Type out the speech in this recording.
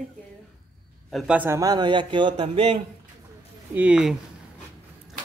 El pasamano ya quedó también. Y